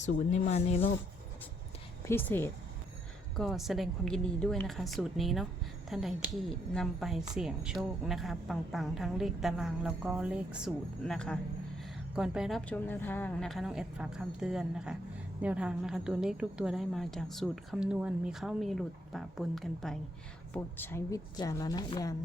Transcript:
0นี่มาในรอบ พิเศษ ก็แสดงความยินดีด้วยนะคะ สูตรนี้เนาะท่านใดที่นำไปเสี่ยงโชคนะคะ ปังๆ ทั้งเลขตารางแล้วก็เลขสูตรนะคะ ก่อนไปรับชมแนวทางนะคะน้องแอดฝากคำเตือนนะคะ แนวทางนะคะ ตัวเลขทุกตัวได้มาจากสูตรคำนวณมีเข้ามีหลุดปะปนกันไป โปรดใช้วิจารณญาณ